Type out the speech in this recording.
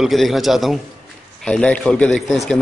के देखना चाहता हूँ, हेडलाइट खोल के देखते हैं इसके अंदर।